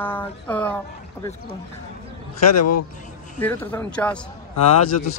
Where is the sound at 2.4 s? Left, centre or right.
Left.